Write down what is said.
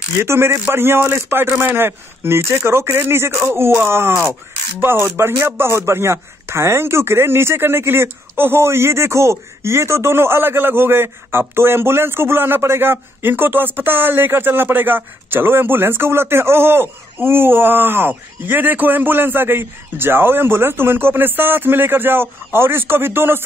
ये तो मेरे बढ़िया वाले स्पाइडरमैन है। नीचे करो क्रेन, नीचे करो। वाह बहुत बढ़िया बहुत बढ़िया, thank you crane नीचे करने के लिए। ओहो ये देखो, ये तो दोनों अलग अलग हो गए। अब तो एम्बुलेंस को बुलाना पड़ेगा, इनको तो अस्पताल लेकर चलना पड़ेगा। चलो एम्बुलेंस को बुलाते हैं। ओहो वाह, ये देखो एम्बुलेंस आ गई। जाओ एम्बुलेंस, तुम इनको अपने साथ में लेकर जाओ और इसको भी दोनों।